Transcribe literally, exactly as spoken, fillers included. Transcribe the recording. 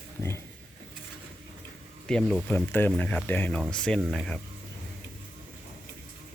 นี่ เตรียมรูปเพิ่มเติมนะครับ เดี๋ยวให้น้องเส้นนะครับ